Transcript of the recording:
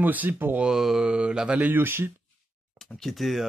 Aussi pour la vallée Yoshi, qui était